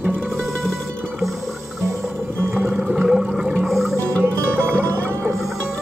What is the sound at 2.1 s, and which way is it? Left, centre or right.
Music, right.